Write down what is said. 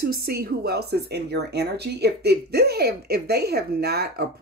To see who else is in your energy. If they have not